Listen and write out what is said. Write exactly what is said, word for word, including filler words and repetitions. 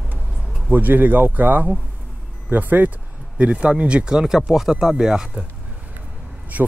Vou desligar o carro, perfeito? Ele tá me indicando que a porta tá aberta. Deixa eu